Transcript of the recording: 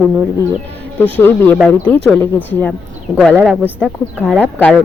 বুনুর বিয়ে। তো সেই বিয়ে বাড়িতেই চলে গেছিলাম। গলার অবস্থা খুব খারাপ, কারণ।